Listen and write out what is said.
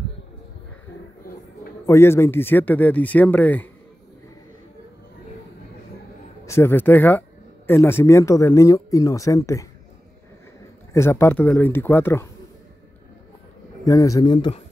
Hoy es 27 de diciembre. Se festeja el nacimiento del niño inocente. Esa parte del 24. Ya el nacimiento.